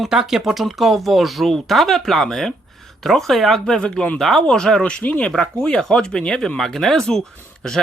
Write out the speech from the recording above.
Takie początkowo żółtawe plamy, trochę jakby wyglądało, że roślinie brakuje choćby, nie wiem, magnezu, że